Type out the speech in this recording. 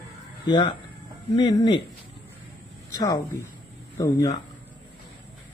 ဒီက2 2 6ဒီ3ည။